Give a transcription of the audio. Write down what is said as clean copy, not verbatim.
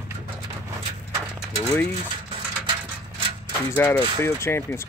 Louise, she's out of Field Champions.